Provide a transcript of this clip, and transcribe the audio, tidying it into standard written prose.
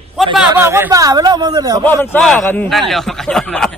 คนบ้าบ่ คนบ้าไปแล้วมันเลย เพราะมันซ่ากัน นั่นแหละ